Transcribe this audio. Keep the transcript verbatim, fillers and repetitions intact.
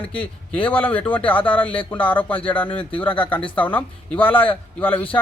కేవలం ఎటువంటి ఆధారాలు లేకుండా ఆరోపణలు చేయడాన్ని మేము తీవ్రంగా ఖండిస్తా ఉన్నాం. ఇవాళ ఇవాళ విశాఖ.